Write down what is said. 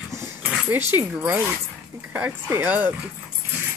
The way she grunts, it cracks me up.